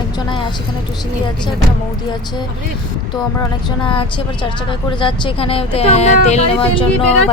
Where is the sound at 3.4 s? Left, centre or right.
Centre.